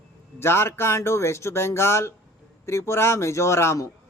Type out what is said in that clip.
Jharkhand, west Bengal, Tripura, Mizoram.